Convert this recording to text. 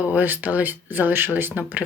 Залишились, наприклад,